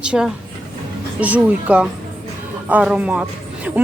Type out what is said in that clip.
Жуйка аромат. У